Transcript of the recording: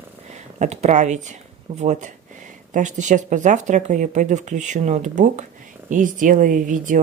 Отправить. Вот. Так что сейчас позавтракаю, пойду включу ноутбук и сделаю видео.